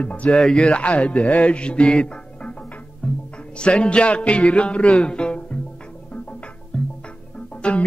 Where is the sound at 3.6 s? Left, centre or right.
Centre.